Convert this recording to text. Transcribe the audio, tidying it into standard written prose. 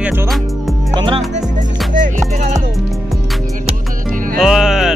14 15।